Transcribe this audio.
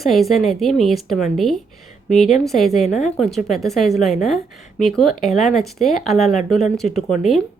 Size అనేది మీ ఇష్టం అండి. మీడియం సైజ్ అయినా కొంచెం పెద్ద సైజులో అయినా మీకు ఎలా నచ్చితే అలా లడ్డూలను చుట్టుకోండి.